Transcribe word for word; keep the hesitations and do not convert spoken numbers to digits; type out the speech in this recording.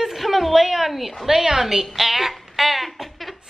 Just come and lay on me, lay on me. Ah, ah.